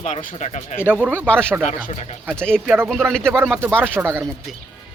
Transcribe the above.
1200 টাকা ভাই। এটা পড়বে 1200 টাকা। 1200 টাকা। আচ্ছা, এই পেয়ারা বন্ধুরা নিতে পারো মাত্র 1200 টাকার মধ্যে।